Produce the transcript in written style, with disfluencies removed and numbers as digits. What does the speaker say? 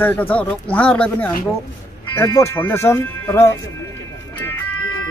छ र उहाँहरूलाई पनि हाम्रो एडवर्ड फाउन्डेसन र।